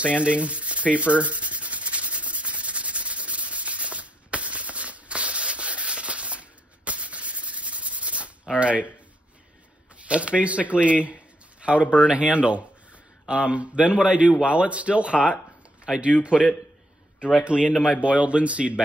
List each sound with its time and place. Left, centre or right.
0.0 s speech: right
0.9 s sanding: right
8.5 s speech: right
10.0 s speech: right
17.5 s speech: right